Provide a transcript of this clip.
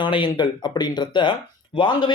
நாணயங்கள் அப்படின்றத வாங்கவே.